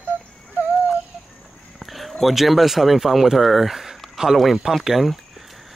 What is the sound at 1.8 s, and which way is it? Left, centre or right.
Speech, centre.